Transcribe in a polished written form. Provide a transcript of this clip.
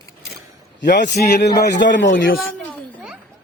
Yasin Yenilmezler mi oynuyorsun?